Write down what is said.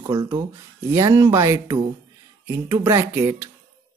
Equal to n by 2 into bracket.